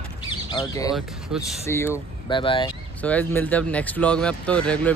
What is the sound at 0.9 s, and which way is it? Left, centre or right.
Speech, centre.